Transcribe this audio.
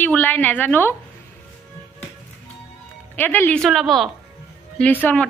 ওলাই নাজানো। ইয়াতে লিষ্ট ওলাব, লিষ্টৰ মতে।